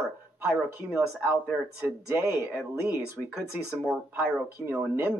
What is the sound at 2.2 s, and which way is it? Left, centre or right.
Speech, right.